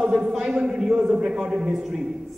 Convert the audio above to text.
500 years of recorded history.